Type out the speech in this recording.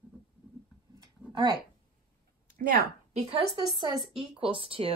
All right. Now, because this says equals to,